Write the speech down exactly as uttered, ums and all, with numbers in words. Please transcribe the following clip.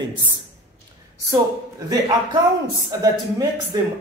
So the accounts that makes them